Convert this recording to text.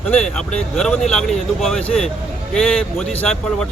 અને આપણે ગર્વની લાગણી અનુભવે છે કે મોદી સાહેબ પણ.